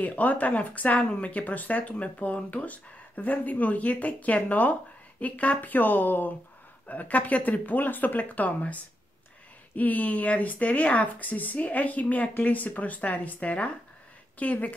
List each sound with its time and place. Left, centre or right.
0.0 s speech: left
9.8 s speech: left